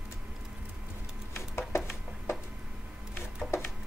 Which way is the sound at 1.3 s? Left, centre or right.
Left.